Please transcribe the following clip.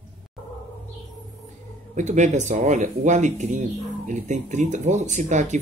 Muito bem, pessoal, olha, o alecrim, ele tem 30, vou citar aqui